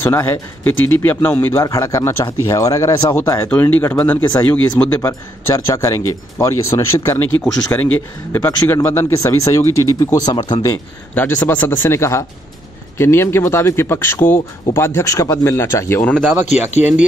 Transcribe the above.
सुना है कि टीडीपी अपना उम्मीदवार खड़ा करना चाहती है और अगर ऐसा होता है तो इंडी गठबंधन के सहयोगी इस मुद्दे पर चर्चा करेंगे और ये सुनिश्चित करने की कोशिश करेंगे विपक्षी गठबंधन के सभी सहयोगी टीडीपी को समर्थन दें। राज्यसभा सदस्य ने कहा कि नियम के मुताबिक विपक्ष को उपाध्यक्ष का पद मिलना चाहिए। उन्होंने दावा किया कि एनडीए।